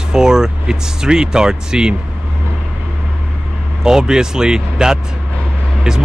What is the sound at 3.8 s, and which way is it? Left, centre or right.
Speech, centre.